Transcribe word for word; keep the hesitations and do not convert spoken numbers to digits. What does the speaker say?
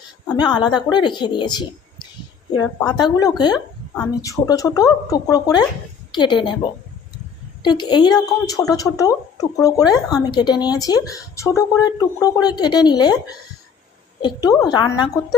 আমি আলাদা করে রেখে দিয়েছি। এবার পাতাগুলোকে আমি ছোট ছোট টুকরো করে কেটে নেব। ঠিক এই রকম ছোট ছোট টুকরো করে আমি কেটে নিয়েছি। ছোট করে টুকরো করে কেটে নিলে একটু রান্না করতে।